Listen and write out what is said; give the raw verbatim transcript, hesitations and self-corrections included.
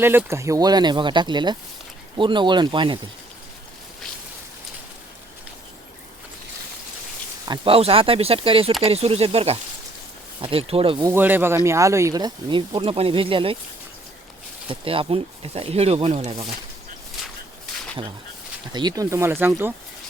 का हे वळण आहे बघा टाकलेलं, पूर्ण वळण पाण्यात आहे. आणि पाऊस आता बी सटकारी सुटकारी सुरूच आहेत बरं का. आता एक थोडं उघड आहे बघा, मी आलो इकडं, मी पूर्णपणे भिजलेलो आहे. तर ते आपण त्याचा व्हिडिओ बनवला आहे बघा. हा बघा, आता इथून तुम्हाला सांगतो.